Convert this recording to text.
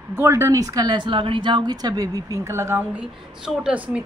Golden इसका less लागनी जाओगी, चाहे बेबी पिंक लगाऊंगी। सूट।